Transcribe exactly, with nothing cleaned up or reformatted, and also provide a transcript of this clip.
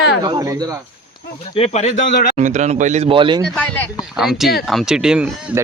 मित्रांनो, पहिलीच बॉलिंग आमची आमची टीम.